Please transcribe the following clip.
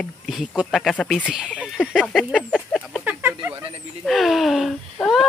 Hikot ta ka sa PC. Paguyod. Abot dito di wala na nabilin.